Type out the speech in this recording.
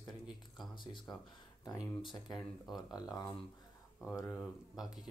करेंगे कि कहाँ से इसका टाइम, सेकंड और अलार्म और बाकी के।